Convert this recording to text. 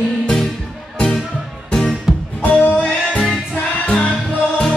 Oh, every time I close.